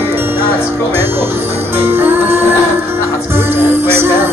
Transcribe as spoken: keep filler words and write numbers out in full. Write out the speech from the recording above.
Nah, it's cool, man. Nah, it's good, man. We're